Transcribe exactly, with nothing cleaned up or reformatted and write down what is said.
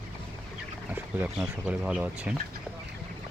আশা করি আপনারা সকলে ভালো আছেন।